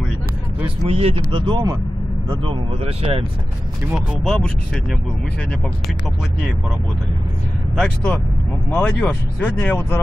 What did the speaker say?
То есть мы едем до дома возвращаемся. Тимоха у бабушки сегодня был, мы сегодня чуть поплотнее поработали. Так что, молодежь, сегодня я вот